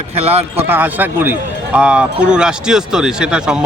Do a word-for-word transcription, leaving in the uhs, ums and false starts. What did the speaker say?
খেলার কথা আশা করি আহ, পুরো রাষ্ট্রীয় স্তরে সেটা সম্ভব।